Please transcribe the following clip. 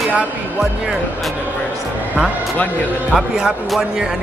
Happy 1 year anniversary. Ha? 1 year anniversary. Happy, happy 1 year.